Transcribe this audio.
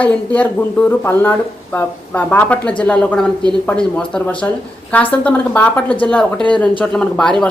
ఎన్టీఆర్, గుంటూరు, పల్నాడు, బాపట్ల జిల్లాలో కూడా మనకి తేలికపాటి నుంచి మోస్తరు వర్షాలు. కాస్తంత మనకి బాపట్ల జిల్లా 1 లేదా 2 చోట్ల మనకు భారీ.